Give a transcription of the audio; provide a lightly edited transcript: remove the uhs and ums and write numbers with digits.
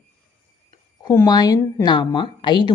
ಹುಮಾಯೂನ್ ನಾಮ 5.